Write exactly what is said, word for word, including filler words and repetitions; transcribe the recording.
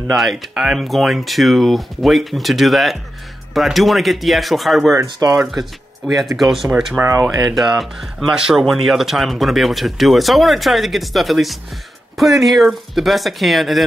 Night. I'm going to wait to do that, but I do want to get the actual hardware installed because we have to go somewhere tomorrow, and uh, I'm not sure when the other time I'm gonna be able to do it. So I wanna try to get the stuff at least put in here the best I can, and then